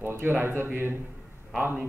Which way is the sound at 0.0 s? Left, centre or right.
Right.